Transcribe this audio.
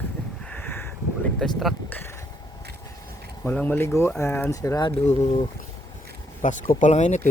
Balik tayo sa truck. Walang maliguan, sirado. Pasko pa lang ngayon ito.